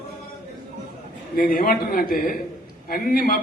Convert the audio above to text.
నేను ఏమంటున్నా అంటే అన్ని.